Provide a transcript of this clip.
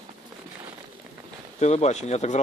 Телебачення, я так зразу.